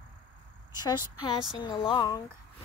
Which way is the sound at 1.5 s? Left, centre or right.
Centre.